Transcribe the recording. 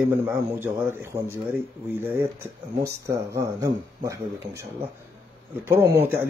دائما مع مجوهرات الاخوان مزواري، ولاية مستغانم. مرحبا بكم ان شاء الله. البرومو تاع.